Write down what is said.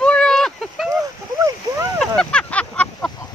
Oh my God!